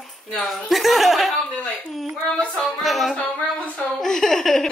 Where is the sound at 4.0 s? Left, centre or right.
Centre.